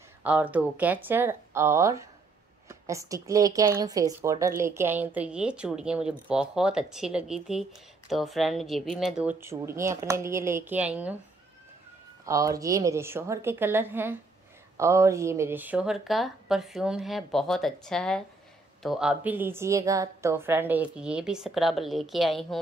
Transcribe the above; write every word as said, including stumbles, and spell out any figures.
और दो कैचर और स्टिक लेके आई हूँ, फेस पाउडर लेके आई हूँ। तो ये चूड़ियाँ मुझे बहुत अच्छी लगी थी। तो फ्रेंड ये भी मैं दो चूड़ियाँ अपने लिए लेके आई हूँ। और ये मेरे शोहर के कलर हैं और ये मेरे शोहर का परफ्यूम है, बहुत अच्छा है, तो आप भी लीजिएगा। तो फ्रेंड एक ये भी स्क्रब लेके आई हूँ।